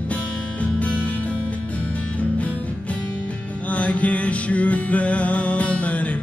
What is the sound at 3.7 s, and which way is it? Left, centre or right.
Music, left.